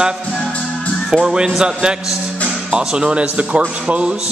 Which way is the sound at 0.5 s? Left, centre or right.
Left.